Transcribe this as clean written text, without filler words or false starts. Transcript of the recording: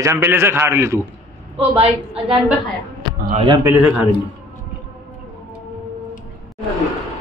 अजान पहले से खा रही तू? ओ भाई, अजान पे खाया। हाँ, अजान पहले से खा रही।